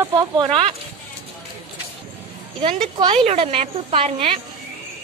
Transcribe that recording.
போக போகிறோம். இது வந்து கோயிலோட மேப்பு பாருங்க.